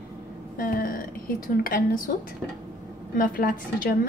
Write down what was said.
Heat ኡን ቀንሱት። መፍላት ሲጀምር።